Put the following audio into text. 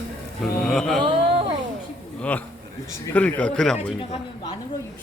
그러니까 그래 안 보입니다. 만으로.